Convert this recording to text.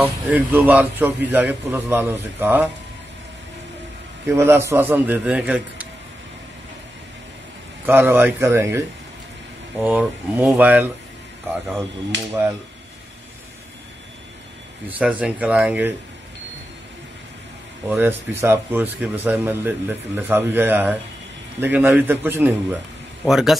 एक दो बार चौकी जाके पुलिस वालों से कहा, केवल आश्वासन देते हैं कि कार्रवाई करेंगे और मोबाइल की सर्चिंग कराएंगे और एसपी साहब को इसके विषय में लिखा भी गया है, लेकिन अभी तक कुछ नहीं हुआ। और।